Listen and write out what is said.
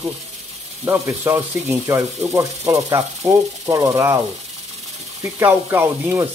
Não, pessoal, é o seguinte, ó, eu gosto de colocar pouco colorau, ficar o caldinho.